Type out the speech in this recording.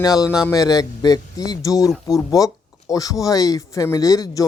নামের এক ব্যক্তি জোরপূর্বক অসহায় ফ্যামিলির।